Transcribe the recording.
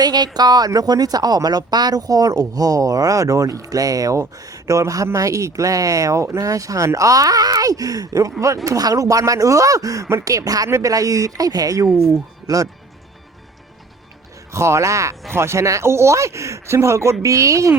ยังไงก่อนไม่ควรที่จะออกมาแล้วป้าทุกคน โอ้โห โดนอีกแล้ว โดนพับไม้อีกแล้ว หน้าฉันอ้าย พังลูกบอลมันเออมันเก็บทันไม่เป็นไรไอ้แผลอยู่ เลิศ ขอละขอชนะ โอ้ยฉันเผลอกดบิง